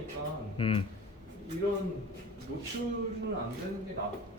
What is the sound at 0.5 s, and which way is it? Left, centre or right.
Speech, centre.